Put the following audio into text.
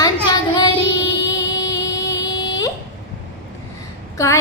घरी. काय?